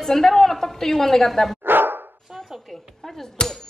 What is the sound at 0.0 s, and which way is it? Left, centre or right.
Speech, centre.